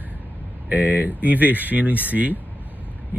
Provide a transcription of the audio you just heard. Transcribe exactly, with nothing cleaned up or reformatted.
É, investindo em si.